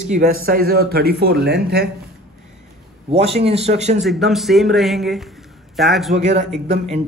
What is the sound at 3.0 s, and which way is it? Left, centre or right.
Speech, right.